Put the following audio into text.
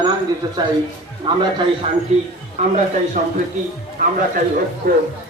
জানান দিতে চাই, আমরা চাই শান্তি, আমরা চাই সম্প্রীতি, আমরা চাই ঐক্য।